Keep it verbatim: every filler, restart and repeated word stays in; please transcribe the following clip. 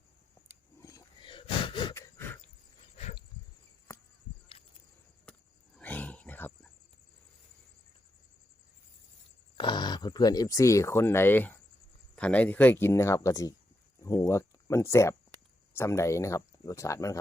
นี่นะครับ อ่าเพื่อนๆ FC คนไหน ท่านไหนที่เคยกินนะครับก็สิ หูว่ามันแสบ ส่ำใดนะครับ รสชาติมันครับ